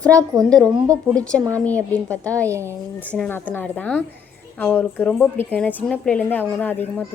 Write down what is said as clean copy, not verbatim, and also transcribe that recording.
அஃப்ராக்கு வந்து ரொம்ப பிடிச்ச மாமி அப்படின்னு பார்த்தா என் சின்ன நாத்தனார் தான். அவருக்கு ரொம்ப பிடிக்கும். ஏன்னா சின்ன பிள்ளையிலேருந்தே அவங்க தான் அதிகமாக.